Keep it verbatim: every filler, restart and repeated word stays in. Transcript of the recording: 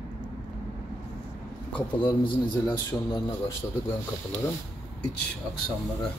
Kapılarımızın izolasyonlarına başladık. Ön kapıların iç aksamlara.